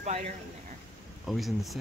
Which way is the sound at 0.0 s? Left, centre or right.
Right.